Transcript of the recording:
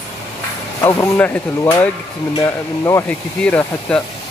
أوفر من ناحية الوقت، من نواحي كثيرة حتى.